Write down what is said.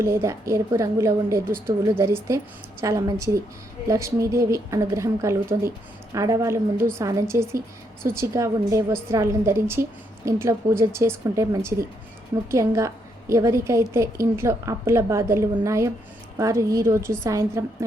లేదా ఎరుపు రంగులో ఉండే దుస్తువులు ధరిస్తే చాలా మంచిది. లక్ష్మీదేవి అనుగ్రహం కలుగుతుంది. ఆడవాళ్ళు ముందు స్నానం చేసి శుచిగా ఉండే వస్త్రాలను ధరించి ఇంట్లో పూజ చేసుకుంటే మంచిది. ముఖ్యంగా ఎవరికైతే ఇంట్లో అప్పుల బాధలు ఉన్నాయో వారు ఈరోజు సాయంత్రం.